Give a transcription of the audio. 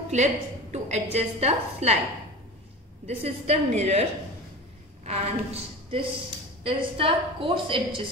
Clips to adjust the slide. This is the mirror and this is the coarse adjuster.